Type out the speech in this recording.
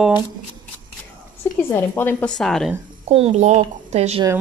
Se quiserem, podem passar com um bloco que esteja